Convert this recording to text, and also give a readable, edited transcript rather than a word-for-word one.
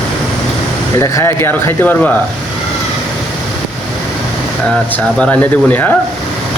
এটা খায়া কি আরো খাইতে পারবা? আচ্ছা, আবার আনিয়ে দেবো নি। হ্যাঁ।